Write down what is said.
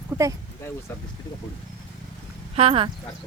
कुठे? काय उसात दिसते का पुढे? हा.